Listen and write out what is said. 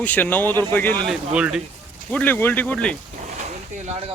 990 रुपये गेलेली आहेत गोल्डी. कुठली गोल्डी, कुठली?